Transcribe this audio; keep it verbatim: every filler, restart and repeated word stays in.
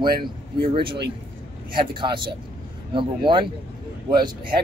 When we originally had the concept. Number one was it had